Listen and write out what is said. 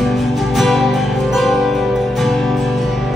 (no speech)